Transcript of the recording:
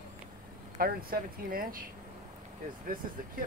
117 inch. This is the kit.